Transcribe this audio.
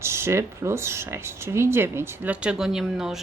3 plus 6, czyli 9. Dlaczego nie mnożę?